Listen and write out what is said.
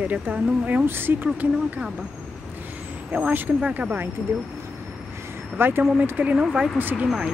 Tá? Não, é um ciclo que não acaba. Eu acho que não vai acabar, entendeu? Vai ter um momento que ele não vai conseguir mais.